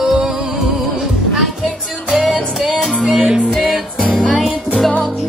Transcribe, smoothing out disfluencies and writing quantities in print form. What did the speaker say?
I came to dance, dance, dance, dance. I ain't the dog.